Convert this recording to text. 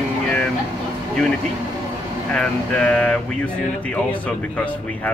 Unity, and we use Unity also because we have